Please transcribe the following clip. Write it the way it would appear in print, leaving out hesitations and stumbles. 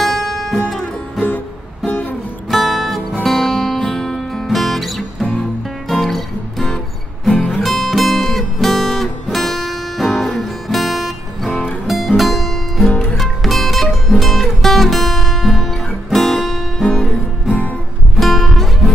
(no speech)